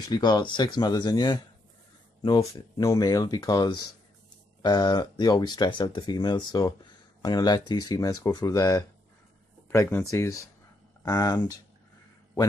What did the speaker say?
Got 6 mothers in here, no male, because they always stress out the females, so I'm going to let these females go through their pregnancies, and when